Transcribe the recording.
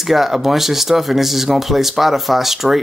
It's got a bunch of stuff and this is gonna play Spotify straight.